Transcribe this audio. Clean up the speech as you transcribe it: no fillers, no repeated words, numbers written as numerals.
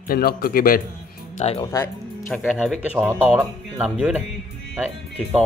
Nên nó cực kỳ bền. Đây cậu thấy Sanken Hybrid cái sò nó to lắm, nằm dưới này. Đấy, thì to.